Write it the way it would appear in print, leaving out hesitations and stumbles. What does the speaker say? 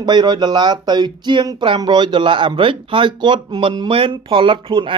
300ដុល្លារទៅជាង500ដុល្លារអាមេរិក ហើយគាត់មិនមែនផលិតខ្លួនឯ